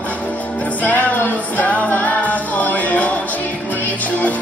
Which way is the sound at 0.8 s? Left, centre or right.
Left.